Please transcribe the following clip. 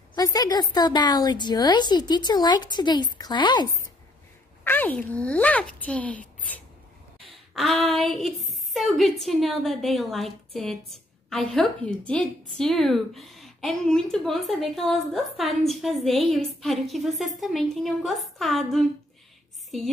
Você gostou da aula de hoje? Did you like today's class? I loved it! It's so good to know that they liked it. I hope you did too. É muito bom saber que elas gostaram de fazer e eu espero que vocês também tenham gostado. See you.